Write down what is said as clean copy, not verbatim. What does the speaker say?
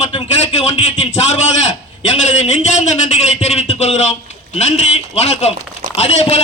மற்றும் கிழக்கு ஒன்றியத்தின் சார்பாக எங்களது நெஞ்சார்ந்த நன்றிகளை தெரிவித்துக் கொள்கிறோம். நன்றி, வணக்கம். அதே போல.